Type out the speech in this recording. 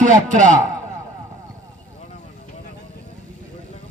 यात्रा.